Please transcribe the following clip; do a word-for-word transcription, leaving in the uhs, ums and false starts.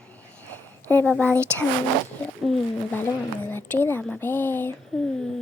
လေပါပါလေးထိုင်ပြီးอืมဘာလို့မလဲတွေးလာမှာပဲဟွန်း။